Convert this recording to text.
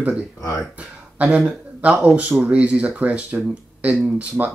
Aye. And then that also raises a question in